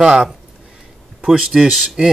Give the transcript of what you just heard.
Top, push this in.